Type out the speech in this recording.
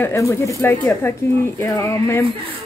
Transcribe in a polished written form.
मुझे रिप्लाई किया था कि मैम।